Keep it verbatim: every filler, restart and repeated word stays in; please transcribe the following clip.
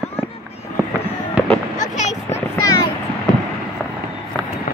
Okay, switch sides.